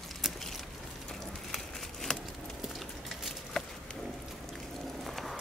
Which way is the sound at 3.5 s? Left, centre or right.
Centre.